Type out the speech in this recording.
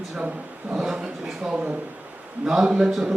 చాలా మంది చూస్తూ ఉన్నారు. 4 లక్షల.